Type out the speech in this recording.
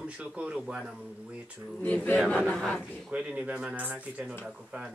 Mshukuru Bwana Mungu wetu. Ni vyema na haki. Kweli ni vyema na haki, tendo la kufaa.